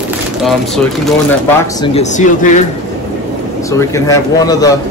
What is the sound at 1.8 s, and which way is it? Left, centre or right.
Speech, centre.